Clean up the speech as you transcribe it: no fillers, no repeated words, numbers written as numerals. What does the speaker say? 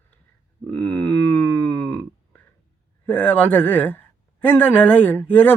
வந்தது. இந்த நிலையில் இரவு.